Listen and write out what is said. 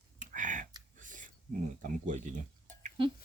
มือตำกล้วยกินอยู่